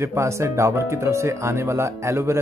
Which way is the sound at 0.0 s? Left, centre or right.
Right.